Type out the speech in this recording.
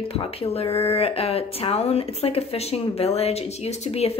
Popular town. It's like a fishing village. It used to be a